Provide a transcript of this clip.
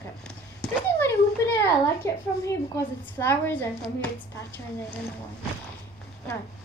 Okay. First I'm gonna open it. I like it from here because it's flowers, and from here it's patterns. I don't know why. Alright.